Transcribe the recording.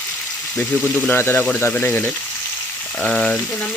বেশি কিন্তু নাড়াচাড়া করা যাবে না এখানে। আর।